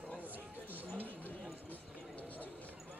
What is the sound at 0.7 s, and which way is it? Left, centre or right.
Chatter, right.